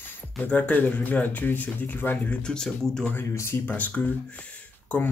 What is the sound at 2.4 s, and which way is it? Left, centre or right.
Speech, centre.